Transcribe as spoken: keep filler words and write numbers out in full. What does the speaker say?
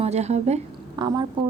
মজা হবে। আমার।